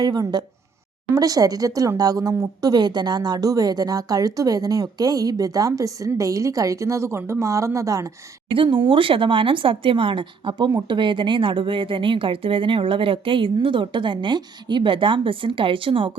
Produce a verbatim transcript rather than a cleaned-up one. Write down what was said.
കഴിവുണ്ട്. നമ്മുടെ ശരീരത്തിലുണ്ടാകുന്ന മുട്ടുവേദന, നടുവേദന, കഴുത്തുവേദനയൊക്കെ ഈ ബദാം പിസിൻ ഡെയിലി കഴിക്കുന്നത് കൊണ്ട് മാറുന്നതാണ്. ഇത് നൂറ് ശതമാനം സത്യമാണ്. അപ്പോൾ മുട്ടുവേദനയും നടുവേദനയും കഴുത്തുവേദനയും ഉള്ളവരൊക്കെ ഇന്ന് തൊട്ട് തന്നെ ഈ ബദാം പിസിൻ കഴിച്ചു നോക്കുക.